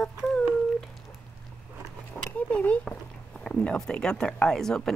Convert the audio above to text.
Food. Hey, baby. I don't know if they got their eyes open.